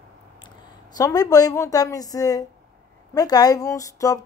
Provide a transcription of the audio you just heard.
Some people even tell me say make I even stop.